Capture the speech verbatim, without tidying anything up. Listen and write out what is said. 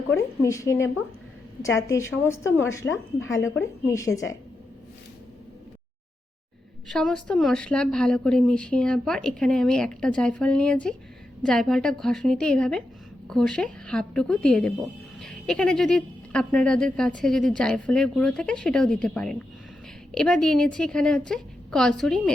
করে মিশিয়ে নেব যাতে সমস্ত মশলা ভালো করে মিশে যায়। সমস্ত মশলা ভালো করে মিশিয়ে নেওয়ার পর এখানে আমি একটা জায়ফল নিয়েছি। জায়ফলটা ঘষণিতে এভাবে ঘষে হাফটুকু দিয়ে দেব। এখানে যদি আপনাদের কাছে যদি জায়ফলের গুঁড়ো থাকে সেটাও দিতে পারেন। এবার দিয়ে নিচ্ছি এখানে হচ্ছে কসুরি।